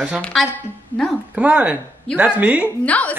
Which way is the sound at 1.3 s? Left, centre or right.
Centre.